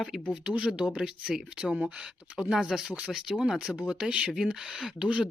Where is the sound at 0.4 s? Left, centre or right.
Centre.